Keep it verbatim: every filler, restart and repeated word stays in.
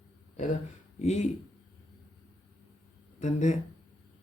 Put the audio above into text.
ഏതാ ഈ തന്റെ.